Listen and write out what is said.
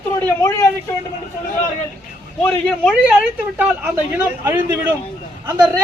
மொழி அழிக்க வேண்டும் என்று சொல்கிறார்கள். ஒரு மொழியை அழித்து விட்டால் அந்த இனம் அழிந்துவிடும். அந்த.